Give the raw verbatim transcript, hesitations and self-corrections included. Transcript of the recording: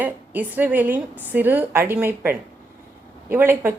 இஸ்ரவேலின் சிறு அடிமை பெண். இவளை பற்றி.